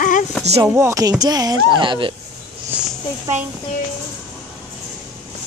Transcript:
The Walking Dead. I have it. Big Bang Theory.